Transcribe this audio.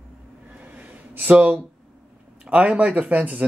So, IMI Defense is a